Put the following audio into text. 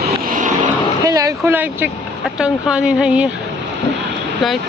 Helai khawlai check atang khanin hei hi lai.